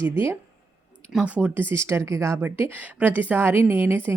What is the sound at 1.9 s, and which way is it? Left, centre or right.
Speech, right.